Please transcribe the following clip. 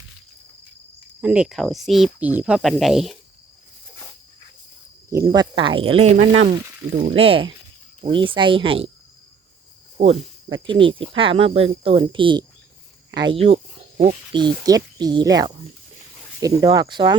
มันได้เข้า 4 ปีพอปานใด เห็นบ่ตายก็เลยมานำดูแล ปุ๋ยใส่ให้ พู้น บัดทีนี้สิพามาเบิ่งต้นที่อายุ 6 ปี 7 ปีแล้ว เป็นดอกสอง